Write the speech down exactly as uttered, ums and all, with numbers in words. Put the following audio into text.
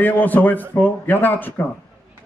Zajęło sołectwo Biadaczka.